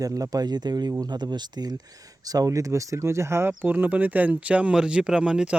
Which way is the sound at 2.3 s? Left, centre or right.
Right.